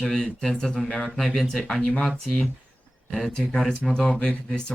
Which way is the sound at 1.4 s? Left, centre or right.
Centre.